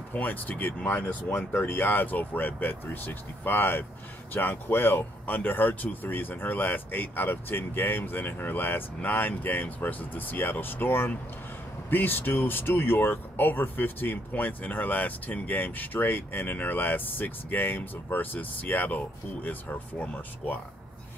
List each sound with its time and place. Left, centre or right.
0.1 s a man's voice: left
5.2 s speech: left